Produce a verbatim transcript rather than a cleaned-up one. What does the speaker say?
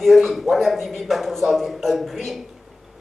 Theory, one M D B Petrosaudi agreed.